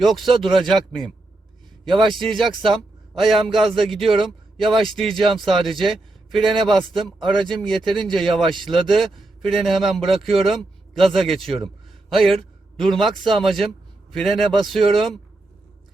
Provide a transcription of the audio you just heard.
Yoksa duracak mıyım? Yavaşlayacaksam ayağım gazla gidiyorum. Yavaşlayacağım sadece. Frene bastım. Aracım yeterince yavaşladı. Freni hemen bırakıyorum. Gaza geçiyorum. Hayır, durmaksa amacım, frene basıyorum.